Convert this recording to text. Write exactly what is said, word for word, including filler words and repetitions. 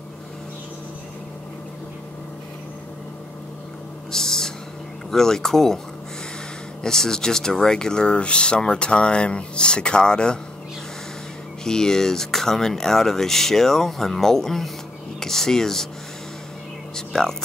It's really cool. This is just a regular summertime cicada. He is coming out of his shell and molting. You can see his, he's about